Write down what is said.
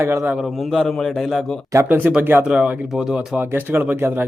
ಹೇಳ್ದ ಅವರು ಮುಂಗಾರು ಮಳೆ ಡೈಲಾಗು ಕ್ಯಾಪ್ಟನ್ಸಿ ಬಗ್ಗೆ ಆದ್ರೂ ಆಗಿರ್ಬೋದು ಅಥವಾ ಗೆಸ್ಟ್ಗಳ ಬಗ್ಗೆ ಆದ್ರೂ.